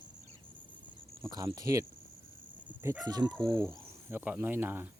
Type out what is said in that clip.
มะขามเทศ เพชรสีชมพู แล้วก็น้อยนา